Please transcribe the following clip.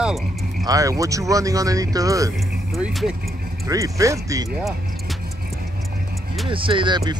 All right, what you running underneath the hood? 350. 350? Yeah. You didn't say that before.